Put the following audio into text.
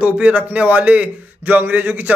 टोपी रखने वाले जो अंग्रेजों की।